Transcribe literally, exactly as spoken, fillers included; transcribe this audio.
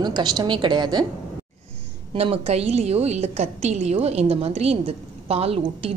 ஒன்றும் கஷ்டமே கிடையாது. நம்ம கையிலையோ இல்லை கத்திலேயோ இந்த மாதிரி இந்த பால் ஒட்டி.